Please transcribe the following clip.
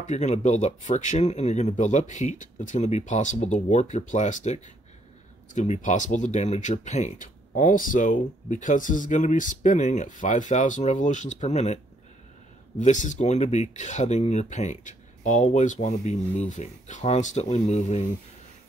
You're going to build up friction and you're going to build up heat. It's going to be possible to warp your plastic. It's going to be possible to damage your paint. Also, because this is going to be spinning at 5,000 revolutions per minute, this is going to be cutting your paint. Always want to be moving, constantly moving.